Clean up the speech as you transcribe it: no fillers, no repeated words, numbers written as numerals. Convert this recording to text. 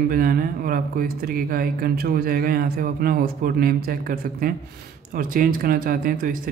पे जाना है और आपको इस तरीके का आइकन शो हो जाएगा। यहाँ से आप अपना hotspot name check कर सकते हैं और चेंज करना चाहते हैं तो इस।